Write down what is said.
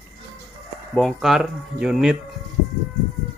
Bongkar unit.